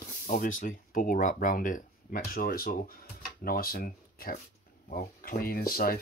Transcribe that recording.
Obviously, bubble wrap round it, make sure it's all nice and kept, well, clean and safe.